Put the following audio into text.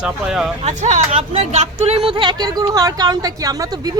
চাপায়া। আচ্ছা, আপনার গাবতলীর মধ্যে একের গরু হওয়ার কারণটা কি? আমরা তো বিভিন্ন